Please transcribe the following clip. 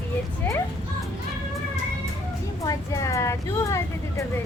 দিয়েছে, কি মজা, দু হাতে দুটো।